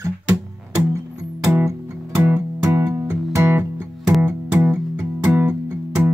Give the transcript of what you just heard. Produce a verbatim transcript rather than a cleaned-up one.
(no speech)